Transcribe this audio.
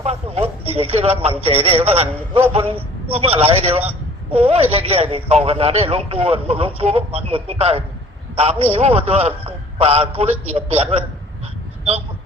ว่าหัวปีนี่คือว่ามั่นใจเด้ว่าหั่นโลกเพิ่นว่ามาหลายเด้ว่า โอ้ย แรกๆ นี่เข้าขนาดได้ หลวงปู่ หลวงปู่บ่ฝันมื้อสุดท้าย ถามนี่อยู่ตัวป่าผู้ละเอียดเปียกเลย